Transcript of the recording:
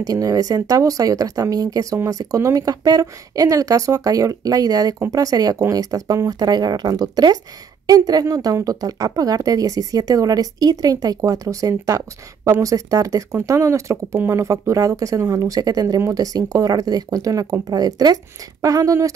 Centavos. Hay otras también que son más económicas, pero en el caso acá yo la idea de compra sería con estas. Vamos a estar agarrando 3. En 3 nos da un total a pagar de $17.34. Vamos a estar descontando nuestro cupón manufacturado que se nos anuncia que tendremos de $5 de descuento en la compra de 3, bajando nuestro